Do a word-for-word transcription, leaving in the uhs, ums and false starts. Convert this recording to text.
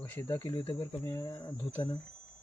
असे दाखवले होते बरं का मी धुताना.